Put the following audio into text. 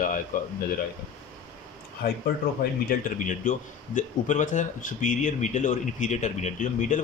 नजर आएगा। Hypertrophied middle turbinate, जो ऊपर बता था सुपीरियर, मिडल और इन्फीरियर टर्बिनेट, जो मिडल।